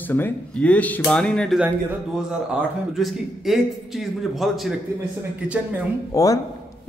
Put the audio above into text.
समय ये शिवानी ने डिजाइन किया था 2008 में। जो इसकी एक चीज मुझे बहुत अच्छी लगती है, मैं इस समय किचन में हूँ और